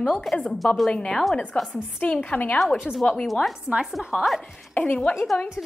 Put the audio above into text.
Milk is bubbling now and it's got some steam coming out, which is what we want. It's nice and hot. And then what you're going to